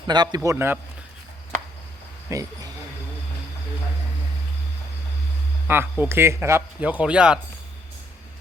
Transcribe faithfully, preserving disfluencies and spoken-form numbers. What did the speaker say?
นะครับที่พ่นนะครับ นี่ อ่ะโอเคนะครับ เดี๋ยวขออนุญาต